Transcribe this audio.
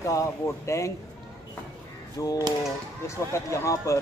का वो टैंक जो इस वक्त यहाँ पर।